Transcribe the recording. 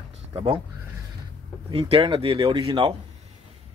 Tá bom? Interna dele é original.